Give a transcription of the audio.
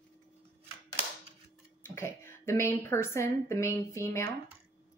Okay, the main person, the main female.